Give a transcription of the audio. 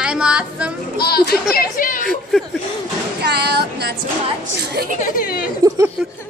I'm awesome. I'm here too. Kyle, not so much.